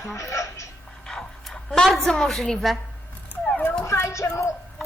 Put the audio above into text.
Bardzo możliwe. Nie ufajcie mu.